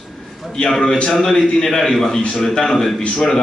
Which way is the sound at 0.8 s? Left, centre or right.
Left.